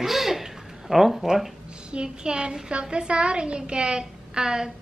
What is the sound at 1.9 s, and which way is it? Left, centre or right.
A woman's voice, right.